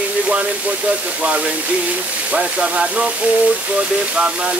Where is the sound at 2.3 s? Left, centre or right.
Right.